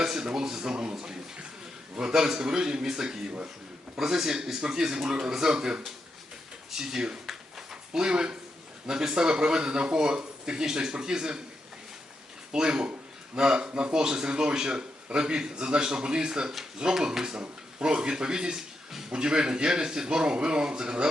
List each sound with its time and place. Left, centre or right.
0.0 s a man's voice: centre
7.3 s a sound: centre
8.9 s speech: centre
12.5 s a man's voice: centre